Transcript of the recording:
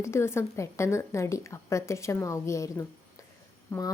ഒരു ദിവസം പെട്ടെന്ന് നടി അപ്രത്യക്ഷമാവുകയായിരുന്നു.